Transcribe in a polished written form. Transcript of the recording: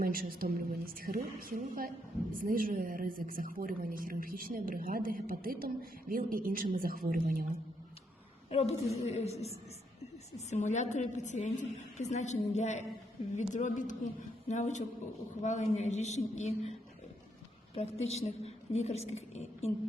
Зменшує стомлюваність хірурга, знижує ризик захворювання хірургічної бригади гепатитом, ВІЛ і іншими захворюваннями. Роботи-симулятори пацієнтів призначені для відробітку навичок ухвалення рішень і практичних лікарських.